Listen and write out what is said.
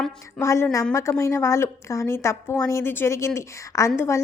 వాళ్ళు నమ్మకమైన వాళ్ళు, కానీ తప్పు అనేది జరిగింది. అందువల్ల.